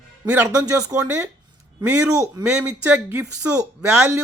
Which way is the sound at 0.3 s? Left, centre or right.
Centre.